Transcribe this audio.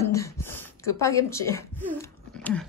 그 파김치.